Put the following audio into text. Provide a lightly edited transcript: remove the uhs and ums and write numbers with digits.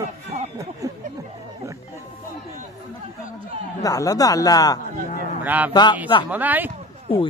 Dalla, dalla. Bravissimo, dai. Ui.